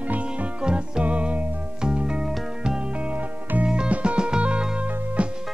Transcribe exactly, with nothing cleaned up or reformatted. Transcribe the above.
Mi corazón.